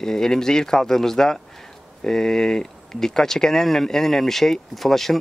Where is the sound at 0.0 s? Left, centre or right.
Centre.